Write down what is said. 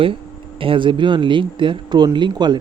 Has everyone linked their TronLink wallet?